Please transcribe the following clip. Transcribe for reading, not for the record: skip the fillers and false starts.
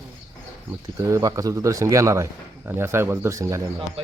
मग तिथं बकासूरचं दर्शन घेणार आहे आणि या साहेबाचं दर्शन घ्यायला येणार आहे.